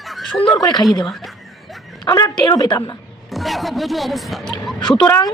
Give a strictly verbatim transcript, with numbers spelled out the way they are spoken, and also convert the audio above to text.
সুন্দর করে খাইয়ে দেওয়া হতো, আমরা টেরও পেতাম না। দেখো বোঝো অবস্থা। সুতরাং।